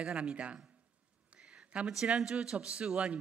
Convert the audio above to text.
발간합니다. 다음은 지난주 접수 의안입니다.